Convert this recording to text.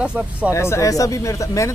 सब sort out हो गया। ऐसा भी मेरे साथ, मैंने।